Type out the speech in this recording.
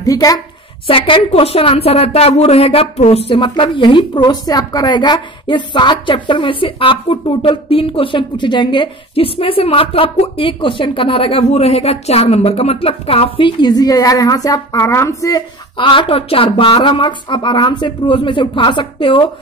ठीक है, second question answer रहता है वो रहेगा प्रोज से, मतलब यही प्रोज से आपका रहेगा। ये 7 चैप्टर में से आपको टोटल 3 क्वेश्चन पूछे जाएंगे, जिसमें से मात्र आपको एक क्वेश्चन करना रहेगा, वो रहेगा 4 नंबर का। मतलब काफी इजी है यार, यहां से आप आराम से 8 और 4 12 मार्क्स आप आराम से प्रोज में से उठा सकते हो।